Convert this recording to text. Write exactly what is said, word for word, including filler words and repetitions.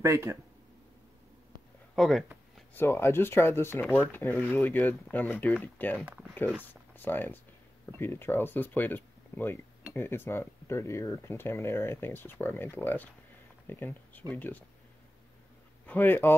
Bacon. Okay, so I just tried this and it worked and it was really good, and I'm gonna do it again because science, repeated trials. This plate is like, it's not dirty or contaminated or anything, it's just where I made the last bacon. So we just put it all.